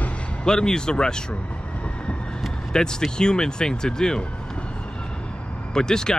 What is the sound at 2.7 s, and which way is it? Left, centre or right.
Speech, centre.